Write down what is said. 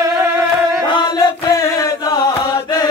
लाल।